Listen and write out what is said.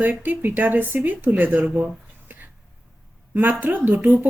একটি পিঠার রেসিপি তুলে ধরব। মাত্র দুটো।